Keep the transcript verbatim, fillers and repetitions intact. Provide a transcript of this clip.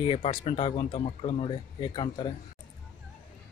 ಹೀಗೆ ಪಾರ್ಟಿಸಿಪೇಟ್ ಆಗುವಂಥ ಮಕ್ಕಳು ನೋಡಿ ಹೇಗೆ ಕಾಣ್ತಾರೆ.